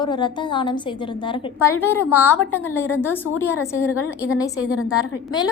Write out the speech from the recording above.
இரத்த தானம் செய்திருந்தார்கள். பல்வேறு மாவட்டங்களில் இருந்து சூர்யா ரசிகர்கள் இதனை செய்திருந்தார்கள். மேலும்